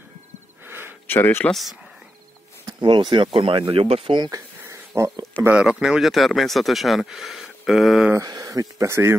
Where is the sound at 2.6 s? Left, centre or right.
Right.